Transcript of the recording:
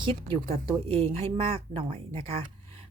คิดอยู่กับตัวเองให้มากหน่อยนะคะ